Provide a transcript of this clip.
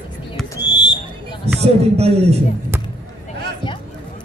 Serving violation.